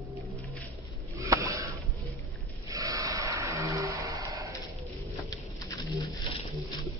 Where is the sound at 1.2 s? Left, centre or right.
Centre.